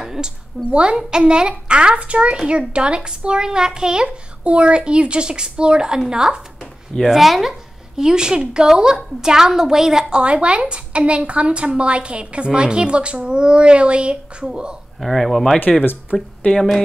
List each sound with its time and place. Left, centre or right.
0.0 s a sound: centre
0.7 s a woman's voice: centre
7.1 s speech: centre
15.0 s speech: centre
16.1 s speech: left
16.5 s speech: centre